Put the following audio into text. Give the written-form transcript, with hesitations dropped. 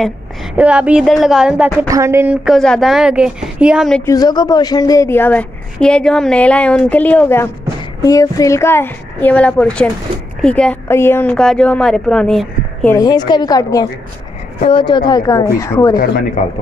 अभी इधर लगा दें ताकि ठंड इनको ज़्यादा ना लगे। ये हमने चूज़ों को पोर्शन दे दिया हुआ है, ये जो हम नए लाए हैं उनके लिए हो गया। ये फ्रिल का है ये वाला पोर्शन, ठीक है। और ये उनका जो हमारे पुराने हैं, ये रहे, इसका भी कट गए। वो चौथा का है, वो रहे। मैं निकालता हूँ।